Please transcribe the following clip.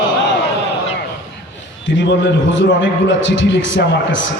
তিনি বললেন, হুজুর অনেকগুলা চিঠি লিখছে আমার কাছে।